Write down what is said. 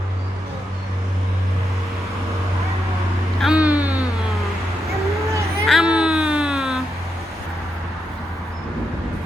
อืม อืม